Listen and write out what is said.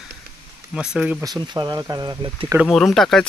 मस्तपैकी बसून फराळ करायला लागला. तिकडं मुरुम टाकायचं.